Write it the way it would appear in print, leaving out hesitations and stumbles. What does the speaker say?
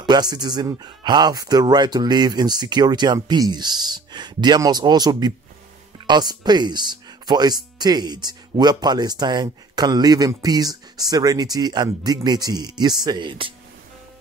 Where citizens have the right to live in security and peace. There must also be a space for a state where Palestine can live in peace, serenity, and dignity, he said.